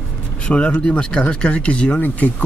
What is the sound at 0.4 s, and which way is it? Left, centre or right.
Speech, centre.